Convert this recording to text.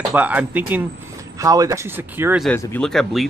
But I'm thinking how it actually secures is, if you look at bleed